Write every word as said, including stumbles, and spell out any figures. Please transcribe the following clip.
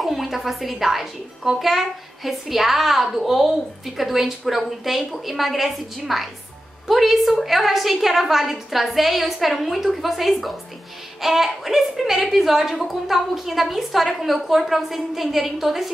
Com muita facilidade. Qualquer resfriado ou fica doente por algum tempo, emagrece demais. Por isso, eu achei que era válido trazer e eu espero muito que vocês gostem. É, nesse primeiro episódio eu vou contar um pouquinho da minha história com o meu corpo pra vocês entenderem todo esse